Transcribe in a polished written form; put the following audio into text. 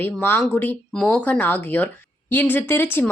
மாங்குடி மோகன் ஆகியோர் இன்று திருச்சி.